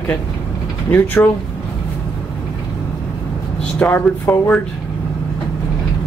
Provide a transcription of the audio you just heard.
Neutral, starboard forward.